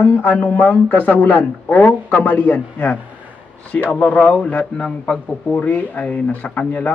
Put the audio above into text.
Anumang kasahulan o kamalian. Yan. Si Allah raw, lahat ng pagpupuri ay nasa Kanya.